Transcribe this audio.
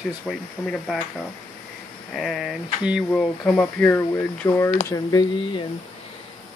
Just waiting for me to back up, and he will come up here with George and Biggie and.